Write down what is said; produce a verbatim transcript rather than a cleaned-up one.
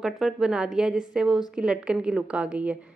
Cutwork बना दिया है, जिससे वो उसकी लटकन की लुक आ गई है।